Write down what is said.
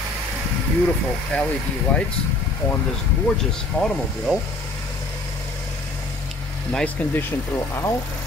Beautiful LED lights on this gorgeous automobile. Nice condition throughout.